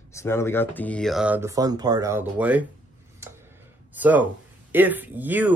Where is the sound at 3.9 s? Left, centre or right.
Centre.